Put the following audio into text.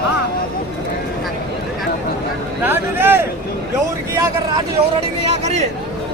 ఎవరికి యాకరి రాజు, ఎవరు అడిగిన యాకరి.